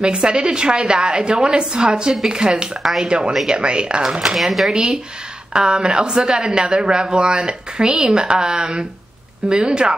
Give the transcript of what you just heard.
I'm excited to try that. I don't want to swatch it because I don't want to get my hand dirty. And I also got another Revlon cream, Moondrop.